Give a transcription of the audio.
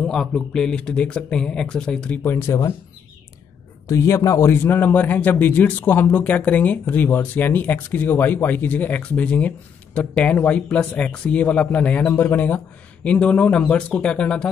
आप लोग प्लेलिस्ट देख सकते हैं एक्सरसाइज 3.7। तो ये अपना ओरिजिनल नंबर है। जब डिजिट्स को हम लोग क्या करेंगे, रिवर्स, यानी x की जगह y, y की जगह x भेजेंगे, तो 10y plus x ये वाला अपना नया नंबर बनेगा। इन दोनों नंबर्स को क्या करना था,